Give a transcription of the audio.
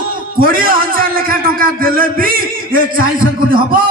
20,000 ଲେଖା ଟଙ୍କା ଦେଲେ ବି ଏ 400 କୋଟି ହବ।